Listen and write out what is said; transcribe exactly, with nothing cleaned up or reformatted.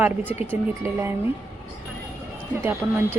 बार्बीचं kitchen घेतलेलं आहे मी. इथे आपण मंचुरियन.